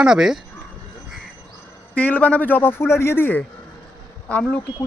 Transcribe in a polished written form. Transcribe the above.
বানাবে তেল বানাবে জবা ফুল আর ইয়ে দিয়ে, আমলকি।